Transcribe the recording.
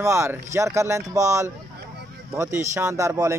Anwar, yorker length ball, बहुत ही शानदार bowling.